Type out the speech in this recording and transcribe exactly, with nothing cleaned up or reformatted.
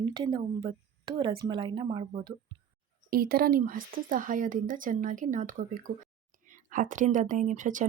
ಎಂಟರಿಂದ ಒಂಬತ್ತು ರಸ್ಮಲಾಯಿನ ಮಾಡ್ಬೋದು. ಈ ಥರ ನಿಮ್ಮ ಹಸ್ತ ಸಹಾಯದಿಂದ ಚೆನ್ನಾಗಿ ನಾದ್ಕೋಬೇಕು. ಹತ್ತರಿಂದ ಹದಿನೈದು ನಿಮಿಷ.